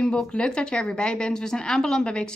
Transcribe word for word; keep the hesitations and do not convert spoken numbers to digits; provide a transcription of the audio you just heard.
Bok, leuk dat je er weer bij bent. We zijn aanbeland bij week.